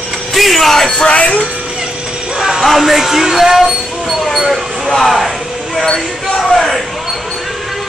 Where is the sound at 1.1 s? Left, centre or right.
Left.